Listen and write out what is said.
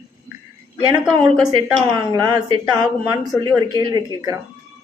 எனக்கும் அவங்களுக்கும் set ஆவாங்களா, set ஆகுமான்னு சொல்லி ஒரு கேள்வி கேட்குறான்.